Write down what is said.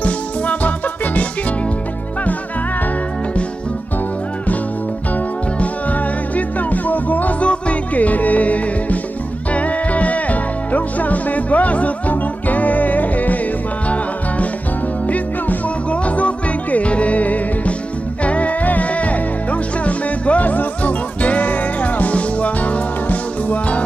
Um amor tupiniquim, Paraná. Ai, de tão fogoso bem querer, é tão chamegoso como queima. De tão fogoso bem querer, é tão chamegoso como que é o luar, luar.